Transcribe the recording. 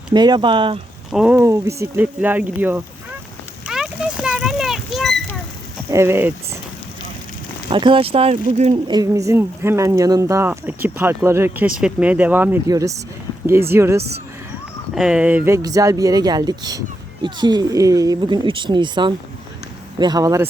Merhaba. Oo, bisikletliler gidiyor. Arkadaşlar, ben örgü yaptım. Evet. Arkadaşlar, bugün evimizin hemen yanındaki parkları keşfetmeye devam ediyoruz. Geziyoruz. Ve güzel bir yere geldik. Bugün 3 Nisan ve havalar.